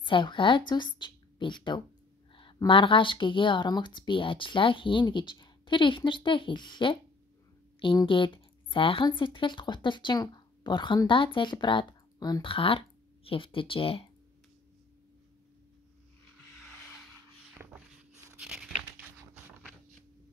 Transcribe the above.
Савхиа зүсч бэлдэв. Маргааш гэгээ ормогц би ажлаа хийнэ гэж тэр эхнэртээ хэллээ. Ингээд сайхан сэтгэлт гуталчин бурхандаа залбираад унтахаар хэвтэжээ.